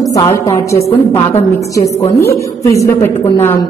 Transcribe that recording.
Salt add చేసుకుని బాగా mix చేసుకొని ఫ్రిడ్జ్ లో పెట్టుకున్నాం.